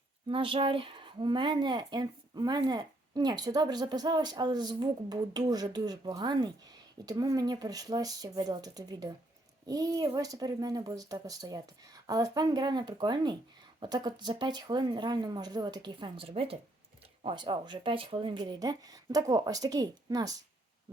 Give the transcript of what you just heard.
На жаль, у мене ні, все добре записалось, але звук був дуже-дуже поганий, і тому мені прийшлося видалити те відео. І ось тепер в мене буде так от стояти. Але фенг реально прикольний. Отак от за 5 хвилин реально можливо такий фенг зробити. Ось, о, вже 5 хвилин відео йде. Ну так о, ось такий у нас.